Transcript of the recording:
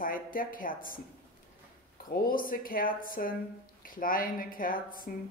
Zeit der Kerzen. Große Kerzen, kleine Kerzen.